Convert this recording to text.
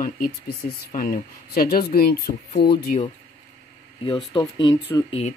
And 8 pieces funnel. So you're just going to fold your stuff into it.